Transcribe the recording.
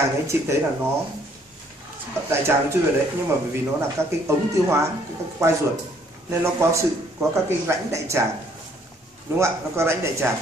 Anh chị thấy là nó đại tràng nó chui vào đấy, nhưng mà bởi vì nó là các cái ống tiêu hóa, các quai ruột nên nó có các cái rãnh đại tràng, đúng không ạ? Nó có rãnh đại tràng.